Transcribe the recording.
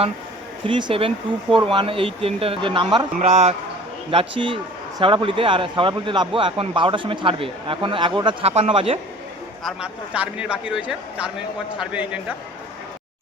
37241 এই ট্রেনটার যে নাম্বার। আমরা যাচ্ছি শেওড়াফুলিতে, আর শেওড়াফুলিতে নামবো। এখন 12টার সময় ছাড়বে, এখন 11টা 56 বাজে, আর মাত্র 4 মিনিট বাকি রয়েছে। 4 মিনিট পর ছাড়বে এই ট্রেনটা।